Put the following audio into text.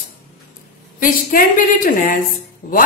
Which can be written as